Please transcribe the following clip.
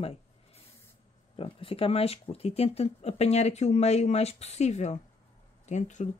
Meio. Pronto, para ficar mais curto. E tento apanhar aqui o meio o mais possível, dentro do